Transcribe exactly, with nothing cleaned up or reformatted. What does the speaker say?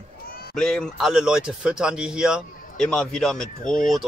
Problem, alle Leute füttern die hier immer wieder mit Brot.